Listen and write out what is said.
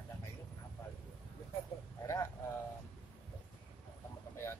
Ada kayak ini kenapa gitu. Akhirnya teman-teman ya.